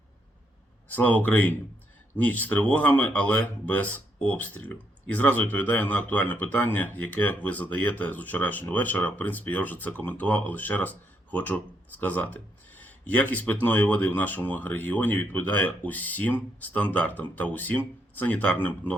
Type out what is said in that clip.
Слава Україні! Ніч з тривогами, але без обстрілів. І зразу відповідаю на актуальне питання, яке ви задаєте з вчорашнього вечора. В принципі, я вже це коментував, але ще раз хочу сказати. Якість питної води в нашому регіоні відповідає усім стандартам та усім санітарним нормам.